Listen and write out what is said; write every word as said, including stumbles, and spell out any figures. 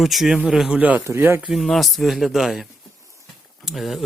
Вкручуємо регулятор. Як він у нас виглядає? Е,